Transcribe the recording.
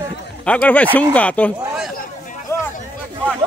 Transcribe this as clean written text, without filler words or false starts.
Agora vai ser um gato, ó.